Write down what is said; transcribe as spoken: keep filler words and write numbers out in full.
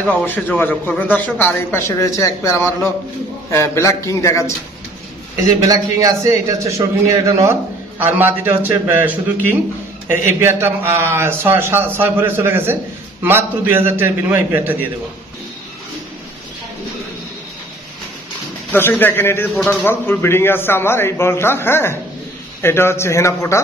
অবশ্যই যোগাযোগ করবেন দর্শক। আর এই পাশে রয়েছে এক পেয়ার আমার হলো ব্ল্যাক কিং দেখাচ্ছে। এই যে ব্ল্যাক কিং আছে, এটা হচ্ছে শোকিং এর এটা নর, আর মাদিটা হচ্ছে শুধু কিং। এই পেয়ারটা ছয় ছয় ভরে চলে গেছে, মাত্র দুই হাজার টাকার বিনিময়ে এই পেয়ারটা দিয়ে দেবো। দর্শক দেখেন, এটি পোটার বল, ফুল ব্রিডিং আছে আমার এই বলটা। হ্যাঁ, এটা হচ্ছে হেনা পোটার।